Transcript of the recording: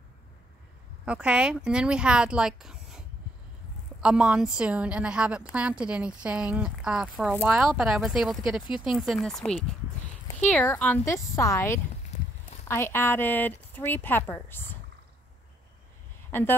Okay, and then we had like a monsoon and I haven't planted anything for a while, but I was able to get a few things in this week. Here on this side, I added 3 peppers. And